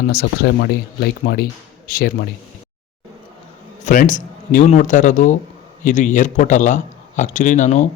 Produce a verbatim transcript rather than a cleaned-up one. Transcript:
Subscribe ಮಾಡಿ, like ಮಾಡಿ, share ಮಾಡಿ. ಫ್ರೆಂಡ್ಸ್, ನೀವು ನೋಡ್ತಾ ಇರೋದು ಇದು ಏರ್ಪೋರ್ಟ್ ಅಲ್ಲ. ಆ್ಯಕ್ಚುಲಿ ನಾನು.